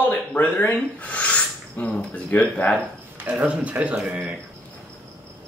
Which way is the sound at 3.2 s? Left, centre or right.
Right.